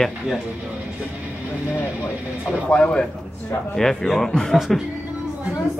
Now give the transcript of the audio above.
Yeah. I'm gonna fly away. Yeah, if you want.